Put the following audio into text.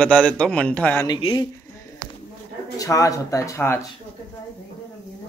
बता देता हूँ, मंठा यानी कि छाछ होता है, छाछ।